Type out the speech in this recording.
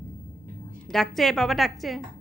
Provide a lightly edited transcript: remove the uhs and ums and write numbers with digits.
ডাকছে বাবা, ডাকছে।